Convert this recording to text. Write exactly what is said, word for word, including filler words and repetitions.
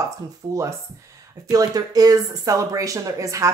Can fool us. I feel like there is celebration, there is happiness.